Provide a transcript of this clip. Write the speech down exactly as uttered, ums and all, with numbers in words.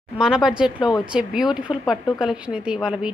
మన బడ్జెట్లో వచ్చే బ్యూటిఫుల్ పట్టు కలెక్షన్ అయితే ఇవాళ.